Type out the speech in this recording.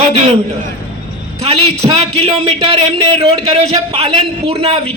Kilometre. ખાલી 6 kilometre એમને road કર્યો છે પાલનપુરના.